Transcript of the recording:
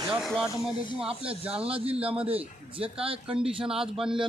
या प्लॉटमध्ये किंवा आपल्या जालना जिल्ह्यामध्ये जे काय कंडिशन आज बनलेलं.